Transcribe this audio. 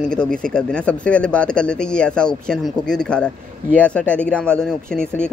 तो अभी से कर देना। सबसे पहले बात कर लेते हैं ये ऐसा ऑप्शन हमको क्यों दिखा रहा है। ये ऐसा टेलीग्राम वालों ने ऑप्शन इसलिए।